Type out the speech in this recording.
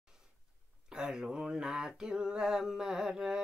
Luna tilmar.